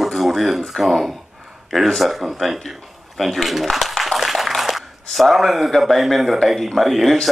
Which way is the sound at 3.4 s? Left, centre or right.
Centre.